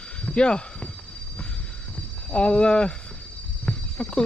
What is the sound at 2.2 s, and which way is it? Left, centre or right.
Speech, left.